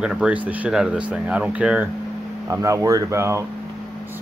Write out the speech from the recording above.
Going to brace the shit out of this thing. I don't care. I'm not worried about.